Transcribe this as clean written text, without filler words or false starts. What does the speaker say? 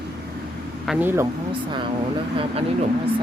อันนี้หลวงพ่อเสานะครับ อันนี้หลวงพ่อเสา